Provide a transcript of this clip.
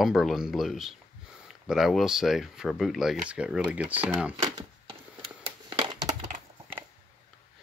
Lumberland Blues. But I will say, for a bootleg, it's got really good sound.